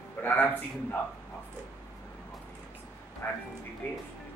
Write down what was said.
But I'm seeing him now after I don't know how many years. And from Dipesh,